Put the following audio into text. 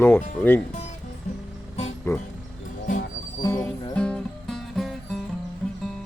นู่นนี่ นู่น